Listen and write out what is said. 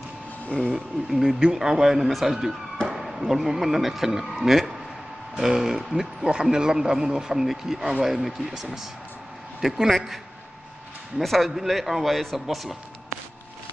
Ne diw envoyé na message diw, loolu moom mën na nekk xëy na, mais nit koo xam ne lambda mënoo xam ne kii envoyé na kii SMS, te ku nekk message bi ñu lay envoyé sa bos la.